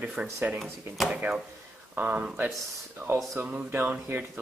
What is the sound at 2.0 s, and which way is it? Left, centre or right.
Speech, right.